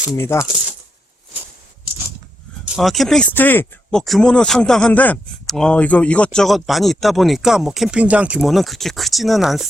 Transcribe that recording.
캠핑스테이 뭐 규모는 상당한데 이것저것 많이 있다 보니까 뭐 캠핑장 규모는 그렇게 크지는.